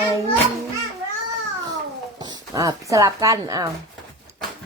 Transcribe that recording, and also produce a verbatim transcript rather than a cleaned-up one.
อ่าสลับกันอ้าว